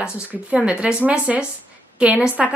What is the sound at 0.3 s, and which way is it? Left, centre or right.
Speech, centre.